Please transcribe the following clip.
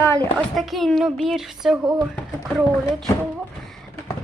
Далі ось такий набір всього кролячого.